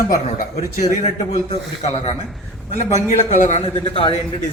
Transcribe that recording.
പറഞ്ഞൂടാ, ഒരു ചെറിയ റെഡ് പോലത്തെ ഒരു കളറാണ്. നല്ല ഭംഗിയുള്ള കളറാണ്. ഇതിന്റെ താഴെ.